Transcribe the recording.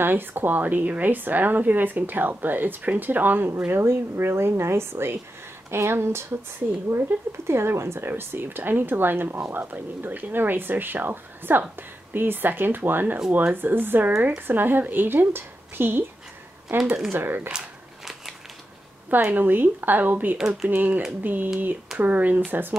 Nice quality eraser. I don't know if you guys can tell, but it's printed on really, really nicely. And let's see, where did I put the other ones that I received? I need to line them all up. I need like an eraser shelf. So the second one was Zurg. So now I have Agent P and Zurg. Finally, I will be opening the Princess.